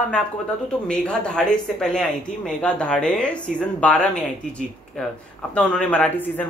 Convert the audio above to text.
मैं आपको बता दूं तो मेघा धाड़े इससे पहले आई थी। मेघा धाड़े सीजन 12 में आई थी जीत अपना, उन्होंने मराठी सीजन।